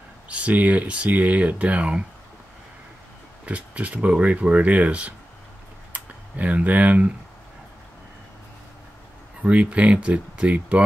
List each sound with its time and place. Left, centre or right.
0.3 s speech: right
3.4 s speech: right
9.4 s speech: centre